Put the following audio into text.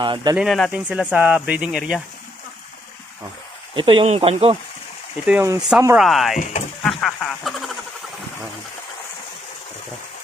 Dalhin na natin sila sa breeding area. Oh. Ito yung kwan ko. Ito yung samurai. Oh. Tara, tara.